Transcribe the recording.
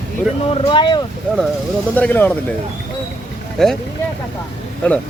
200 രൂപയേ ഉള്ളൂ. ആണോ? ഒരു 1.5 കിലോ കാണത്തില്ലേ? ആണോ?